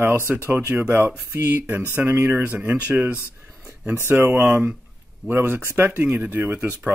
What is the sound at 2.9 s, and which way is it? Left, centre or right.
Speech, right.